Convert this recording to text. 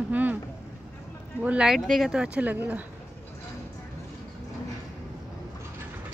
वो लाइट देगा तो अच्छा लगेगा।